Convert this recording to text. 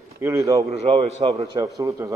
Ili da ugrožavaju saobraćaj, apsolutno.